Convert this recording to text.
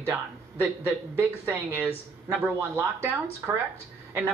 Done. The big thing is, number one, lockdowns, correct? And